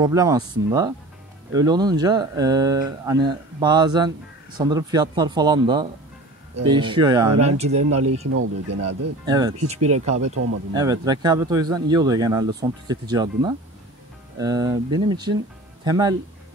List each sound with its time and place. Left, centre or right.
0.0 s speech: centre
8.4 s speech: right
9.2 s speech: centre
10.3 s speech: right
10.7 s speech: centre